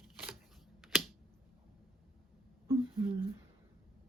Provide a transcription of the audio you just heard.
Угу.